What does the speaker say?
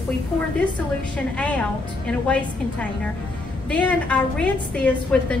We pour this solution out in a waste container. Then I rinse this with the